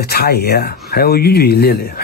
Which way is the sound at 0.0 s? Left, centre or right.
Left.